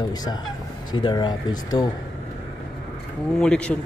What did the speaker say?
Isa, Cedar Rapids 2. Koleksyon.